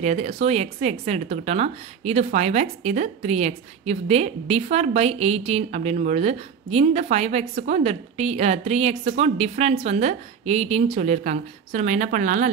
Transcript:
தெரியாது. So X X எடுத்துக்கிட்டோன்னா இது 5x, இது 3x. If they differ by 18 அப்படின்னும் பொழுது இந்த 5xக்கும் இந்த 3xக்கும் டிஃப்ரென்ஸ் வந்து 18 சொல்லியிருக்காங்க. ஸோ நம்ம என்ன பண்ணலாம்னா,